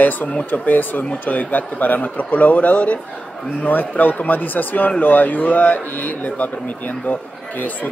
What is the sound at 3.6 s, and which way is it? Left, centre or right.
Speech, left.